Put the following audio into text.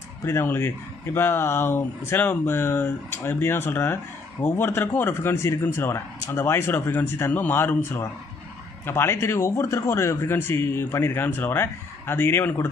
புரியுதா உங்களுக்கு? இப்போ சில எப்படின்னா சொல்கிறேன், ஒவ்வொருத்தருக்கும் ஒரு ஃப்ரீக்வன்சி இருக்குன்னு சொல்ல வரேன். அந்த வாய்ஸோட ஃப்ரீக்வன்சி தன்மை மாறும்னு சொல்ல வரேன். அப்போ அலைத்தெரிவு ஒவ்வொருத்தருக்கும் ஒரு ஃப்ரீக்வன்சி பண்ணியிருக்காங்கன்னு சொல்ல வரேன். அது இறைவன் கொடுத்த.